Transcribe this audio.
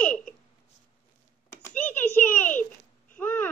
Seek a shape.